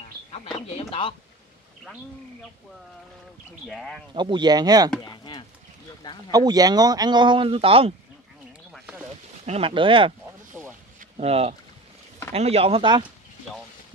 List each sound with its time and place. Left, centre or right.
0.3 s speech: left
3.6 s speech: centre
4.1 s speech: centre
5.0 s speech: centre
6.3 s speech: centre
8.7 s a sound: centre
9.5 s speech: right
10.6 s speech: centre
11.0 s a sound: right
12.3 s speech: right